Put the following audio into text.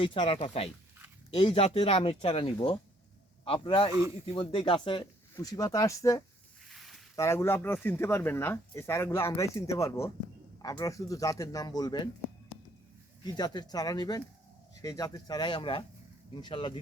এই চারাটা চাই, এই জাতের আমের চারা নিব। আপনারা এই ইতিমধ্যে গাছে কুশি পাতা আসছে, চারাগুলো আপনারা চিনতে পারবেন না, এই চারাগুলো আমরাই চিনতে পারবো। আপনারা শুধু জাতের নাম বলবেন, কি জাতের চারা নেবেন, সেই জাতের চারাই আমরা ইনশাল্লাহ।